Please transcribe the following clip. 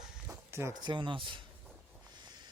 Так, це у нас.